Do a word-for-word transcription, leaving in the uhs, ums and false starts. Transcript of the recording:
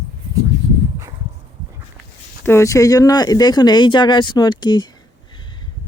তো সেই জন্য দেখুন এই জায়গায় স্নো আর কি।